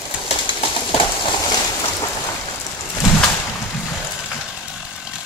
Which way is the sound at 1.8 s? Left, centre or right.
Left.